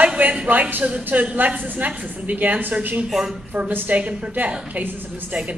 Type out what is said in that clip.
I went right to LexisNexis and began searching for mistaken for dead, cases of mistaken.